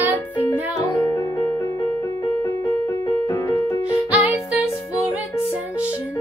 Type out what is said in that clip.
Thing now. I thirst for attention.